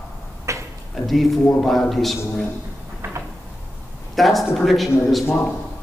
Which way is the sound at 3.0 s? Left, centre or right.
Right.